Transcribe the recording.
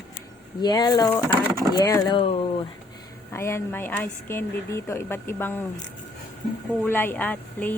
Yellow at yellow. Ayan, may ice candy dito. Iba't ibang kulay at flavor.